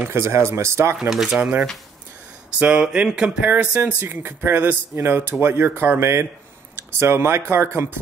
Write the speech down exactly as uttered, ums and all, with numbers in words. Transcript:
Because it has my stock numbers on there. So in comparison, so you can compare this, you know, to what your car made. So my car complete.